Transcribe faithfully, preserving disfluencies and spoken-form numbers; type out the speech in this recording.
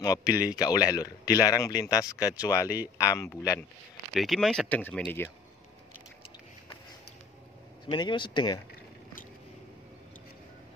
Mobil iki gak oleh, Lur. Dilarang melintas kecuali ambulan. Lho, iki mang sedeng semene iki ya. Semene iki sedeng ya.